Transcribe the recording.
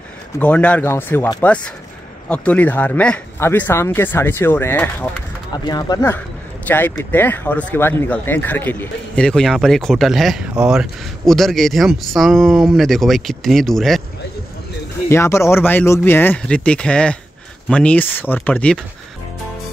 गौंडार गांव से वापस अक्तोली धार में। अभी शाम के 6:30 हो रहे हैं और अब यहाँ पर ना चाय पीते हैं और उसके बाद निकलते हैं घर के लिए। ये देखो यहाँ पर एक होटल है और उधर गए थे हम, सामने देखो भाई कितनी दूर है। यहाँ पर और भाई लोग भी हैं, ऋतिक है, मनीष और प्रदीप।